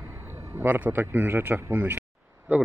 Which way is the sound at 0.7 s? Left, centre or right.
Right.